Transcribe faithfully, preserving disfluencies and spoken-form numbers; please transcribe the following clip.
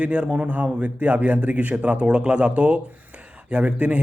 Engineer म्हणून हा व्यक्ती अभियांत्रिकी क्षेत्रात ओळखला जातो. या व्यक्तीने.